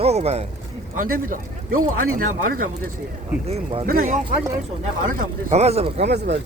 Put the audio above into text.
먹어봐. 안 됩니다. 요거 아니 내가 말을 잘못했어요. 안 되긴 뭐 안 돼. 그냥 요거 가져가있어. 내가 말을 잘못했어. 가만 있어봐, 가만 있어봐.